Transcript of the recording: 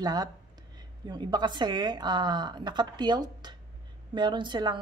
Flat. Yung iba kasi, naka-tilt. Meron silang